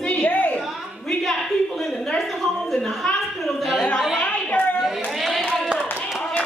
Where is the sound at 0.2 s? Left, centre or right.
Left.